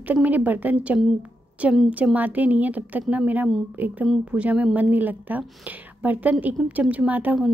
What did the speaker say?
तक मेरे बर्तन चमचमाते नहीं हैं तब तक ना मेरा एकदम पूजा में मन नहीं लगता। बर्तन एकदम चमचमाता।